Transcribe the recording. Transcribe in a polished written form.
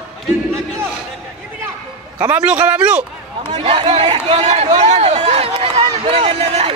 Come on, blue, come on, blue.